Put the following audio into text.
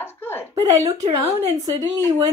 That's good. But I looked around and suddenly